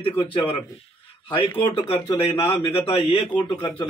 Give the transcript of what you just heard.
వచ్చే వరకు హైకోర్టు ఖర్చులైనా మిగతా ఏ కోర్టు ఖర్చులు.